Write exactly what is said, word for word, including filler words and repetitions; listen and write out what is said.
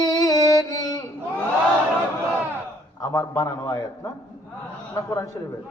আমার বানানো আয়াত না, না কোরআন শরীফের?